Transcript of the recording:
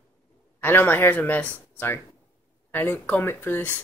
I know my hair's a mess. Sorry. I didn't comb it for this.